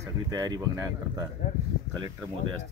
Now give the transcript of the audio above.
सगळी तयारी बघण्याकरता कलेक्टर महोदय असतील.